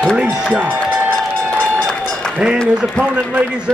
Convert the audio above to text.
Lishok. And his opponent, ladies